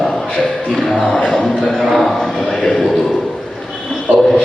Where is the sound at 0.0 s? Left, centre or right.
Centre.